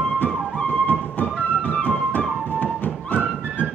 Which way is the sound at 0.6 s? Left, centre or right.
Left.